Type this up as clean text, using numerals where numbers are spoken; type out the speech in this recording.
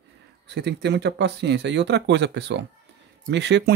Você tem que ter muita paciência. E outra coisa, pessoal, mexer com